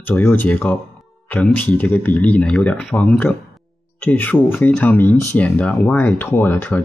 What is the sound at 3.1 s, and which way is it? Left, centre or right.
Speech, left.